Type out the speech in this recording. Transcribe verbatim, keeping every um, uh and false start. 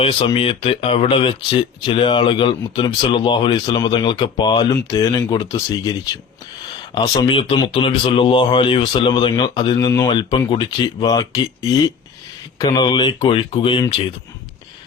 സമയത്ത് അവിടെ വെച്ച് ചില ആളുകൾ മുത്തുനബി സല്ലല്ലാഹു അലൈഹി വസല്ലം തങ്ങൾക്ക് പാലും തേനും കൊടുത്ത് സ്വീകരിച്ചു. ആ സമയത്ത് മുത്തുനബി സല്ലല്ലാഹു അലൈഹി വസല്ലം തങ്ങൾ അതിൽ നിന്നും അല്പം കുടിച്ച് ബാക്കി ഈ കിണറിലേക്ക് ഒഴിക്കുകയും ചെയ്തു.